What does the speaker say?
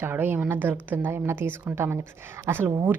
ఏమన్నా దొరుకుతుందా, ఏమన్నా తీసుకుంటామని చెప్పేసి. అసలు.